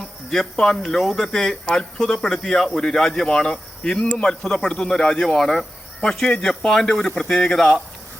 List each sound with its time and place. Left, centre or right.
0.3 s speech: centre